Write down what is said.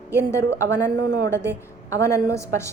ಎಂದರು ಅವನನ್ನು ನೋಡದೆ, ಅವನನ್ನು.